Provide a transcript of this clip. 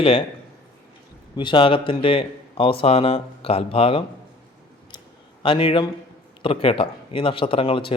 വിശാഖത്തിന്റെ അവസാന കാൽഭാഗം, അനിഴം, തൃക്കേട്ട ഈ നക്ഷത്രങ്ങൾ.